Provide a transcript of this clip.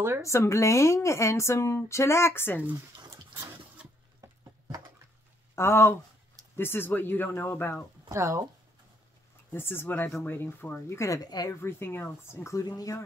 Some bling and some chillaxin'. Oh, this is what you don't know about. Oh. This is what I've been waiting for. You could have everything else, including the yarn.